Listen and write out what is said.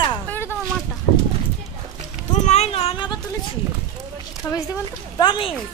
ওইটা তোমার মারটা। তোর মাই না, আমি আবার তুলেছি। প্রমিস দি বলতো। প্রমিস।